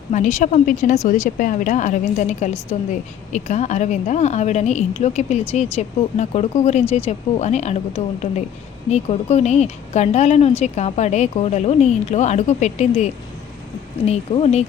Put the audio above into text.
మనీషా పంపించిన సోది చెప్పే ఆవిడ అరవిందని కలుస్తుంది. ఇక అరవింద ఆవిడని ఇంట్లోకి పిలిచి చెప్పు, నా కొడుకు గురించి చెప్పు అని అడుగుతూ ఉంటుంది. నీ కొడుకుని గండాల నుంచి కాపాడే కోడలు నీ ఇంట్లో అడుగు పెట్టింది. నీకు నీ